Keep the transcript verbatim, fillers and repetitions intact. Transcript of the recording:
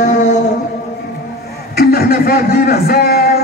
كنا إحنا فاقدين عزام.